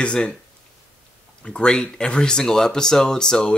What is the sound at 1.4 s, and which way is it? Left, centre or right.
Speech, centre.